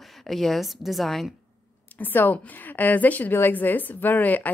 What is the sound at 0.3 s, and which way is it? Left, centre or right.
A woman's voice, centre.